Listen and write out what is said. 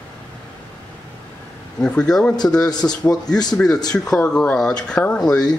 And if we go into this, this is what used to be the two-car garage. Currently,